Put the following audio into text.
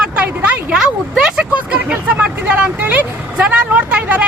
ಮಾಡ್ತಾ ಇದ್ದೀರಾ, ಯಾವ ಉದ್ದೇಶಕ್ಕೋಸ್ಕರ ಕೆಲಸ ಮಾಡ್ತಿದ್ದೀರಾ ಅಂತೇಳಿ ಜನ ನೋಡ್ತಾ ಇದ್ದಾರೆ.